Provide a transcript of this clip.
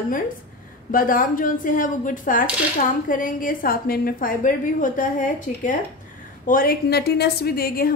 Almonds, बादाम जो उनसे है वो गुड फैट्स का काम करेंगे, साथ में इनमें फाइबर भी होता है, ठीक है, और एक नटीनेस भी देंगे।